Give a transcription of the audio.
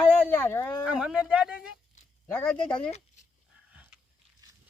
આ મને દે દેજે. લગાડજે જલ્દી.